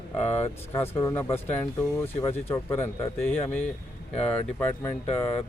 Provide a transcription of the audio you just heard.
खास करून bus stand to Shivaji चौकपर्यंत, तेही आम्ही डिपार्टमेंट.